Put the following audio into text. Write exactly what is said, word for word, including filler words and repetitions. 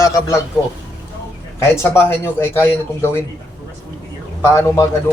Ka-vlog ko. Kahit sa bahay nyo ay kaya nyo itong gawin. Paano mag